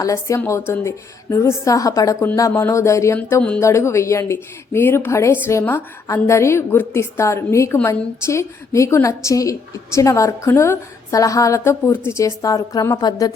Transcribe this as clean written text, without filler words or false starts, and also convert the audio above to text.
ఆలస్యం అవుతుంది. నిరుత్సాహపడకుండా మనోధైర్యంతో ముందడుగు వెయ్యండి. మీరు పడే శ్రమ అందరూ గుర్తిస్తారు. మీకు నచ్చి ఇచ్చిన వర్క్ను సలహాలతో పూర్తి చేస్తారు. క్రమ పద్ధతి.